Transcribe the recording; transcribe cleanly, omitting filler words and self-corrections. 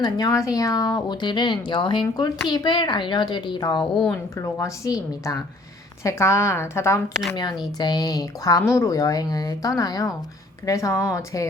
안녕하세요. 오늘은 여행 꿀팁을 알려드리러 온 블로거 C입니다. 제가 다다음 주면 이제 괌으로 여행을 떠나요. 그래서 제